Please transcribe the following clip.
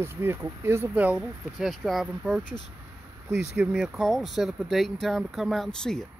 This vehicle is available for test drive and purchase. Please give me a call to set up a date and time to come out and see it.